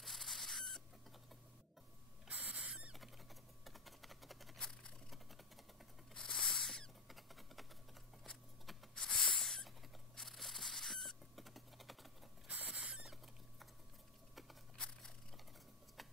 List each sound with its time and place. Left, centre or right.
0.0 s rodents: centre
2.2 s owl: centre
2.9 s a sound: centre
6.1 s rodents: centre
12.4 s rodents: centre
12.8 s rodents: centre
14.3 s a sound: centre